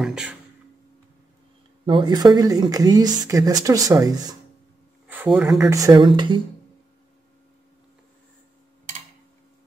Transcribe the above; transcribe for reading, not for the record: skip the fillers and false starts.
Now if I will increase capacitor size 470.